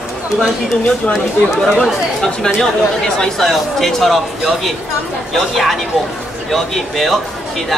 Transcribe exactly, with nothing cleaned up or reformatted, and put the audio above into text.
주반 기둥요, 주반 기둥. 여러분 잠시만요. 이렇게 서 있어요. 제처럼 여기, 여기 아니고 여기 왜요? 기다.